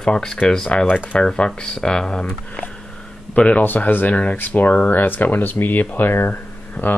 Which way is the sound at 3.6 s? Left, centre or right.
Left.